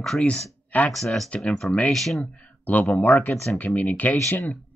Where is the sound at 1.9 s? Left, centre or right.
Centre.